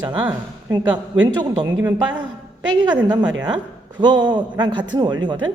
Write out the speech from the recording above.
잖아. 그러니까 왼쪽으로 넘기면 빼기가 된단 말이야. 그거랑 같은 원리거든.